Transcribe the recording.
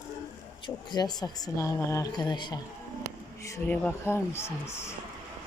Çok güzel saksılar var arkadaşlar. Şuraya bakar mısınız?